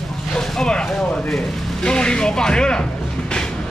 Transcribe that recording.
好无啦？总共500了啦。